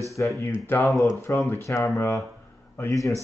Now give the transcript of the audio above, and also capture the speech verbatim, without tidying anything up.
That you download from the camera uh, using a